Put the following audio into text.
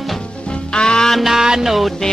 I'm not no.